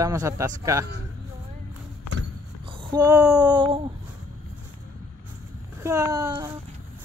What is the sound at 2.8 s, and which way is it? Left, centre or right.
Speech, centre.